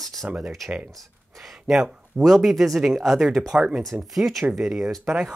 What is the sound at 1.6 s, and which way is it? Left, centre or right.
Speech, centre.